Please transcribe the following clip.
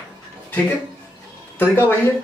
ठीक है, तरीका वही है।